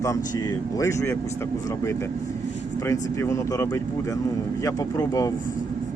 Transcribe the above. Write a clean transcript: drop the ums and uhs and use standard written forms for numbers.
Там чи лижу якусь таку зробити. В принципі, воно то робить буде. Ну, я попробував.